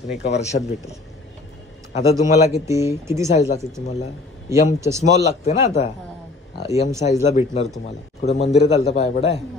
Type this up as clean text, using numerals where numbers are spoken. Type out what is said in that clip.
पण एका वर्षात भेटेल. आता तुम्हाला किती किती साईज लागते तुम्हाला? एम स्मॉल लागते ना आता? एम साईजला भेटणार तुम्हाला. कुठे मंदिरात आलता पाय पडाय?